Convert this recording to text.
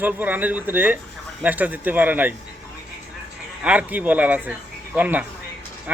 স্বল্প রানের ভিতরে ম্যাচটা জিততে পারে নাই। আর কি বলার আছে কন্যা।